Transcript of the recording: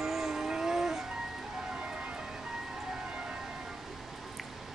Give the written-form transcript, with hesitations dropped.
(no speech)